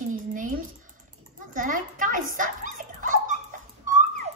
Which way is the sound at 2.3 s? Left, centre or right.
Right.